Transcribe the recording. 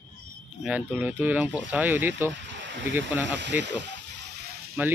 Ayan, tuloy-tuloy lang po tayo dito. Bigyan po ng update oh.